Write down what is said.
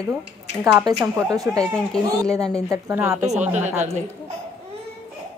ఇంకా ఆపేసాం ఫోటోషూట్ అయితే, ఇంకేం తీయలేదండి, ఇంతటితోనే ఆపేసాం అనమాట ఆద్యకి.